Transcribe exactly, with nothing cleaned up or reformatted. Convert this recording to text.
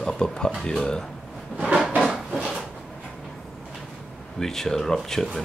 Upper part here, which uh, ruptured when.